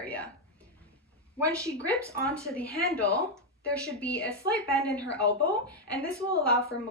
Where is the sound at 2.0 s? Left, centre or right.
Centre.